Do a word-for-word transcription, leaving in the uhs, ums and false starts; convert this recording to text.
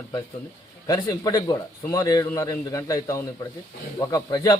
పరిస్థితి ఉంది. కనీసం ఇప్పటికి కూడా సుమారు ఏడున్నర ఎనిమిది గంటలు అవుతా ఉంది. ఇప్పటికి ఒక ప్రజా.